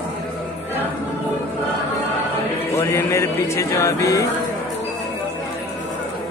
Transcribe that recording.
और ये मेरे पीछे जो अभी।